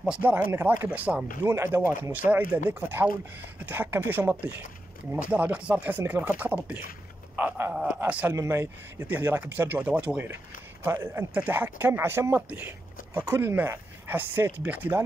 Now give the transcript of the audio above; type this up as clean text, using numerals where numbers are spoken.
مصدرها انك راكب حصان بدون أدوات مساعدة لك، فتحاول تتحكم فيه عشان ما تطيح. يعني مصدرها باختصار تحس انك لو ركبت خطأ بتطيح، أسهل مما يطيح اللي راكب سرج وأدوات وغيره. فانت تتحكم عشان ما تطيح، فكل ما حسيت باختلال.